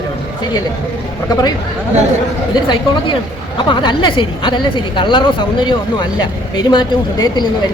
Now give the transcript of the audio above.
ശരിയല്ലേ? ഒക്കെ പറയും, ഇതൊരു സൈക്കോളജിയാണ്. അപ്പൊ അതല്ല ശരി, അതല്ല ശരി. കളറോ സൗന്ദര്യമോ ഒന്നും അല്ല, പെരുമാറ്റവും ഹൃദയത്തിൽ നിന്ന് വരുന്ന.